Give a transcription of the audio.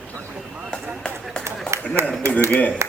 என்ன நடந்துட்டு இருக்கு?